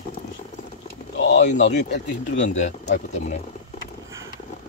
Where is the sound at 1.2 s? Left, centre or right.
Left.